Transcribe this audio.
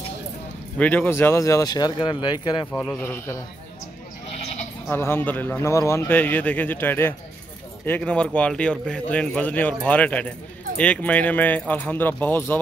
Video को ज़्यादा से ज़्यादा शेयर करें, लाइक करें, फॉलो ज़रूर करें। अल्हम्दुलिल्लाह नंबर 1 पे ये देखें जी टैडे, एक नंबर क्वालिटी और बेहतरीन वज़नी और भारे टैडे। एक महीने में अल्हम्दुलिल्लाह बहुत।